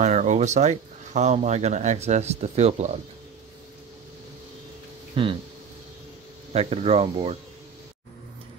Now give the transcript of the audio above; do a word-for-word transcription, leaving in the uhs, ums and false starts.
Minor oversight, how am I gonna access the fill plug? Hmm. Back to the drawing board.